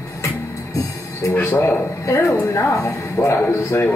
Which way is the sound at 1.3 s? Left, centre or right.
Left.